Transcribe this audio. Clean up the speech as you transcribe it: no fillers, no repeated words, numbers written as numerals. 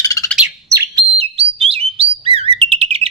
(no speech)